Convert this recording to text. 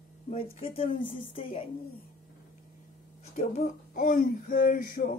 В открытом состоянии, чтобы он хорошо.